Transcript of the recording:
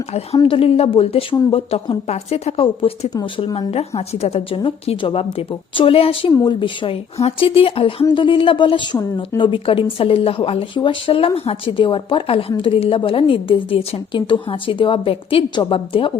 আলহামদুলিল্লাহ বলতে শুনব, তখন পাশে থাকা উপস্থিত মুসলমানরা হাঁচিদাতার জন্য কি জবাব দেব? চলে আসি মূল বিষয়ে। হাঁচি দিয়ে আলহামদুলিল্লাহ বলা সুন্নত। নবী করিম সাল্লাল্লাহু আলাইহি ওয়াসাল্লাম হাঁচি দেওয়ার পর আলহামদুলিল্লাহ বলার নির্দেশ দিয়েছেন, কিন্তু হাঁচি দেওয়া ব্যক্তির জবাব দেওয়া